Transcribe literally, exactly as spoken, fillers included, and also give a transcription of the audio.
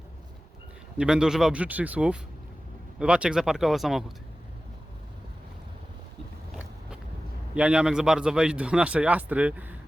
Nie będę używał brzydszych słów. Zobaczcie, jak zaparkował samochód. Ja nie mam jak za bardzo wejść do naszej Astry.